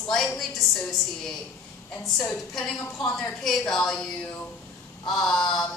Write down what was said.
Slightly dissociate, and so depending upon their K value,